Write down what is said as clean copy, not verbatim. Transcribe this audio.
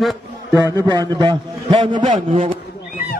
Onyi ba, onyi ba, onyi ba, onyi.